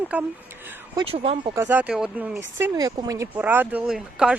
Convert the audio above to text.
Хочу вам показати одну місцину, яку мені порадили. Кажуть,